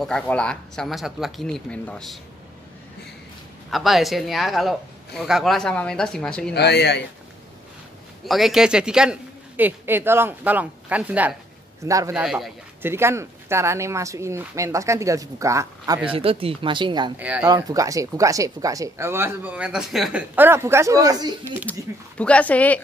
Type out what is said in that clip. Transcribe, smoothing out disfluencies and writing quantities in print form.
Coca-Cola sama satu lagi nih Mentos. Apa hasilnya kalau Coca-Cola sama Mentos dimasukin? Oh iya. Oke guys, jadi kan tolong kan bentar. Bentar, Pak. Iya. Jadi kan carane masukin Mentos kan tinggal dibuka, habis itu dimasukin kan. Tolong buka sih, buka sih, buka sih. Mas, Mentos. Ora, buka sih. Wah, sini. Buka sih.